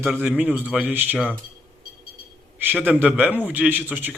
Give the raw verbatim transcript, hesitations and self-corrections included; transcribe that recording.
Minus dwadzieścia siedem decybeli dzieje się coś ciekawego.